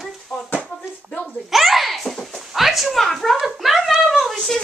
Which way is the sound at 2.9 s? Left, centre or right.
Centre.